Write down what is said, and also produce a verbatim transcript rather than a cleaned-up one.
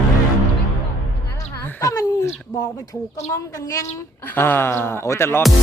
อย่างนั้นเหรอคะ ก็มันบอกไม่ถูกก็งองกังแงง อ่าโอ้แต่รอบ